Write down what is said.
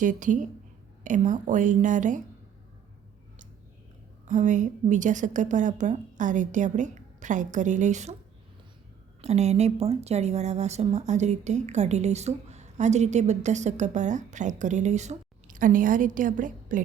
જેથી એમાં ઓઇલ ના રહે. હવે બીજા શક્કરપારા પણ આ રીતે આપણે ફ્રાય કરી લઈશું અને એને પણ જાળીવાળા વાસણમાં આ જ રીતે કાઢી લઈશું. આ જ રીતે બધા શક્કરપારા ફ્રાય કરી લઈશું અને આ રીતે આપણે પ્લેટ.